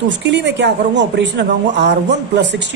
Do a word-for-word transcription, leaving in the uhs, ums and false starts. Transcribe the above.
तो उसके लिए मैं क्या करूंगा, ऑपरेशन लगाऊंगा R one plus sixty.